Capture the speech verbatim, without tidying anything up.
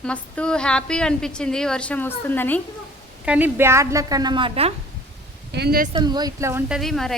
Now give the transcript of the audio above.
మస్తు హ్యాపీగా అనిపించింది వర్షం వస్తుందని, కానీ బ్యాడ్ లక్ అన్నమాట. ఏం చేస్తాం, ఇగో ఇట్లా ఉంటుంది. మరి.